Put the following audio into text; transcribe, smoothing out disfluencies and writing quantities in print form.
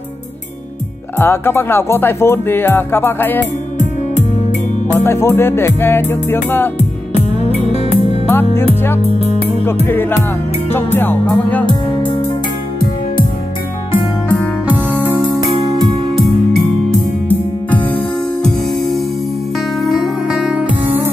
Các bác nào có tai phone thì các bác hãy mở tai phone lên để nghe những tiếng bát, tiếng chép cực kỳ là trong trẻo các bác nhé.